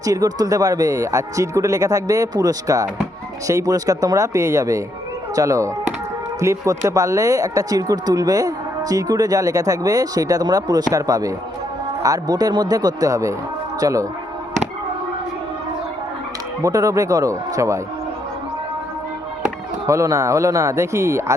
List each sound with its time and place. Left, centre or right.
0.0 s speech: right
16.6 s speech: right
19.9 s speech: right